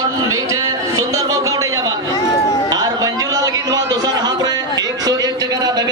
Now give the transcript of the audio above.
मीठे सुंदर मौका उठे जामा और मंजूलाल लगी नवा दोसर हाफ रे 101 टका।